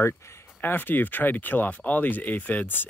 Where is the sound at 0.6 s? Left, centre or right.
Left.